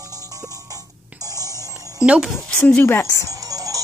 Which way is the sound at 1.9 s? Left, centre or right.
Centre.